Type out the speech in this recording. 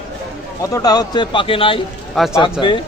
অতটা হচ্ছে পাকে নাই। আচ্ছা আচ্ছা। পাকবে।